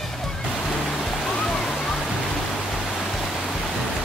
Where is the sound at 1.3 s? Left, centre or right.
Centre.